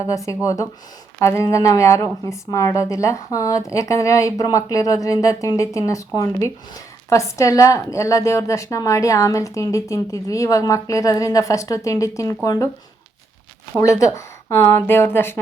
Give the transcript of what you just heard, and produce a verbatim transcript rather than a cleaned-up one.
ಸಿಗೋದು. ಅದರಿಂದ ನಾವು ಯಾರೂ ಮಿಸ್ ಮಾಡೋದಿಲ್ಲ. ಯಾಕಂದರೆ ಇಬ್ಬರು ಮಕ್ಕಳಿರೋದ್ರಿಂದ ತಿಂಡಿ ತಿನ್ನಿಸ್ಕೊಂಡ್ವಿ. ಫಸ್ಟೆಲ್ಲ ಎಲ್ಲ ದೇವ್ರ ದರ್ಶನ ಮಾಡಿ ಆಮೇಲೆ ತಿಂಡಿ ತಿಂತಿದ್ವಿ. ಇವಾಗ ಮಕ್ಕಳಿರೋದ್ರಿಂದ ಫಸ್ಟು ತಿಂಡಿ ತಿಂದ್ಕೊಂಡು ಉಳಿದು ದೇವ್ರ ದರ್ಶನ.